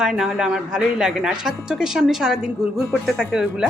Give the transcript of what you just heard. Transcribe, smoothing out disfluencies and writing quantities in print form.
না হলে আমার ভালোই লাগে না। আর চোখের সামনে সারাদিন ঘুরঘুর করতে থাকে ওইগুলা।